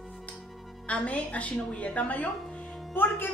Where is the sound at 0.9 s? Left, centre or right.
Left.